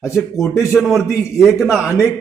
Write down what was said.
असे कोटेशनवरती एक ना अनेक.